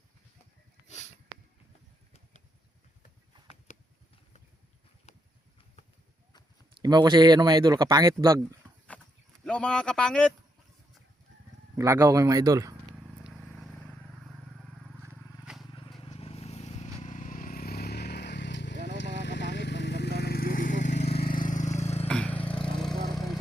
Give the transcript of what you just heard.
Imaw ko si ano mga idol, Kapangit Vlog. Hello mga kapangit. Lagaw kami mga idol. Ayan o mga kapangit, ang ganda ng view dito. Ang lugar kung